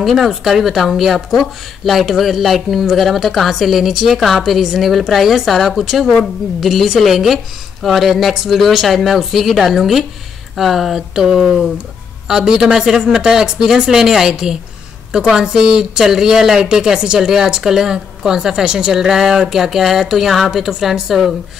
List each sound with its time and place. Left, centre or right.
0.0 s speech: centre
5.9 s a woman's voice: centre
11.0 s a woman's voice: centre